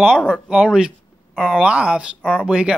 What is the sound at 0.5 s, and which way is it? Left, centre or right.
Speech, centre.